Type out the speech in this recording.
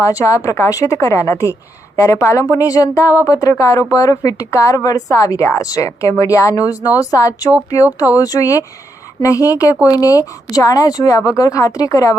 સમાચાર પ્રકાશિત કર્યા નથી. ત્યારે પાલનપુરની જનતા આવા પત્રકારો પર ફિટકાર વરસાવી રહ્યા છે કે મીડિયા ન્યૂઝનો સાચો ઉપયોગ થવો જોઈએ, નહીં કે કોઈને જાણ્યા જોયા વગર, ખાતરી કર્યા.